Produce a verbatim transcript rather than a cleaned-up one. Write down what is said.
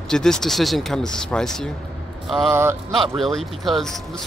Did this decision come as a surprise to you? Uh, not really, because Mister